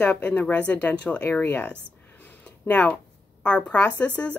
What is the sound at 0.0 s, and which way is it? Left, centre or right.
Speech, left.